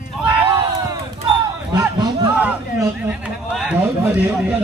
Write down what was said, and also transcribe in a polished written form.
Đặt bóng đổi thời điểm.